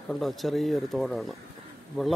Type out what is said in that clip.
കണ്ടോ, ചെറിയൊരു തോടാണ്. വെള്ളം.